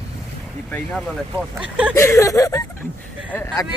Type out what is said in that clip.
Y peinarlo a la esposa. Aquí.